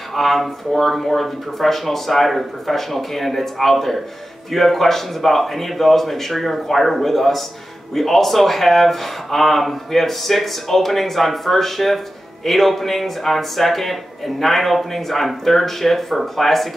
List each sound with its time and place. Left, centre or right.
0.1 s a man's voice: centre